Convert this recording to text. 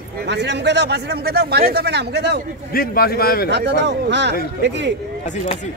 বাঁশিটা মুখে দাও, বাঁশিটা মুখে দাও, বাজাতে হবে না, মুখে দাও। দিন বাঁশি বাজাবে না। হাতটা দাও, হ্যাঁ দেখি। বাঁশি বাঁশি।